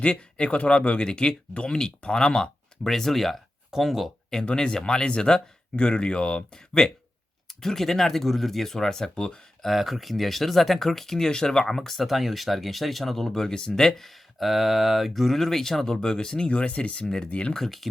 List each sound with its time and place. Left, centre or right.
0.0 s speech: left; by 4.1 s centre
4.4 s speech: centre
9.6 s speech: centre; by 17.5 s left
17.5 s speech: centre